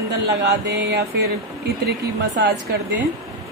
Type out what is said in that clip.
लगा दें या फिर इत्र की मसाज कर दें।